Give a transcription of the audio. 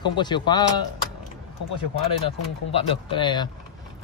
Không có chìa khóa, không có chìa khóa đây là không vặn được. Cái này.